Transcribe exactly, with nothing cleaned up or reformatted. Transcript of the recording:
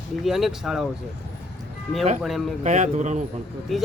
બીજી અનેક શાળાઓ છે. મેં એવું પણ એમને કયા ધોરણમાં ભણતો? ત્રીજા.